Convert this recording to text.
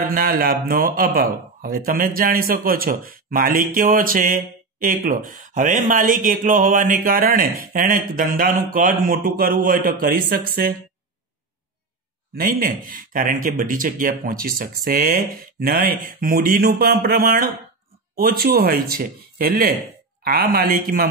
લાભનો અભાવ. હવે તમે જ જાણી શકો છો, માલિક કેવો છે? એકલો. હવે માલિક એકલો હોવાને કારણે એણે ધંધાનું કદ મોટું કરવું હોય તો કરી શકશે નહીં ને, કારણ કે બધી જગ્યાએ પહોંચી શકશે નહીં. મૂડીનું પણ પ્રમાણ ઓછું હોય છે, એટલે આ માલિકીમાં.